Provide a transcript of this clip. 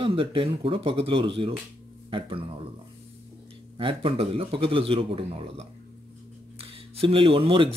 அந்த 10 கூட பக்கத்தில் ஒரு 0 ஆட் பண்ணணும், அவ்வளோதான். ஆட் பண்ணுறதில்ல, பக்கத்தில் 0 போட்டுக்கணும், அவ்வளோதான். Similarly one more.